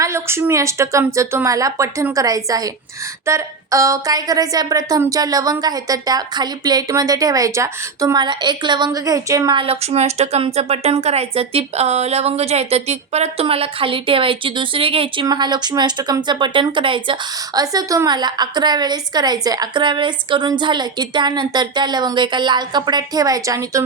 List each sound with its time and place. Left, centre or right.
0.0 s a woman's voice: centre